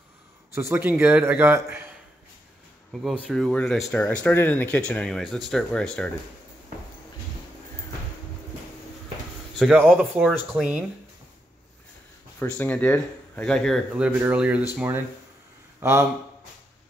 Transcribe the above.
So it's looking good. We'll go through, where did I start? I started in the kitchen anyways. Let's start where I started. So I got all the floors clean. First thing I did, I got here a little bit earlier this morning.